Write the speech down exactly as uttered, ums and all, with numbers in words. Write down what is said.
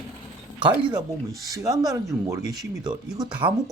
갈리다 보면 시간 가는 줄 모르겠습니다. 이거 다 먹고.